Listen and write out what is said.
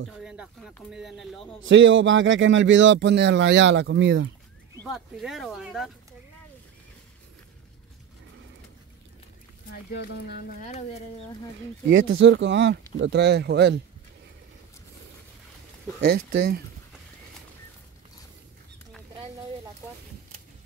Todavía andas con la comida en el lomo. Sí, vos vas a creer que me olvidó ponerla allá la comida. Batidero, anda. Ay, yo, don Nano, ya lo hubiera dejado. Y este surco, lo trae Joel. Este. Me trae el novio de la cuarta.